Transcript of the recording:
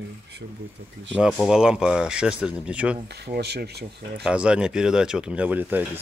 И все будет отлично. Ну а по валам, по шестерням ничего? Ну, вообще все хорошо. А задняя передача вот у меня вылетает из